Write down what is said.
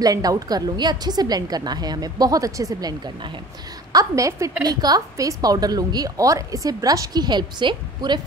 Blend out कर लूँगी। अच्छे से ब्लेंड करना है हमें, बहुत अच्छे से ब्लेंड करना है। अब मैं फिटमी का फेस पाउडर लूँगी और इसे ब्रश की हेल्प से पूरे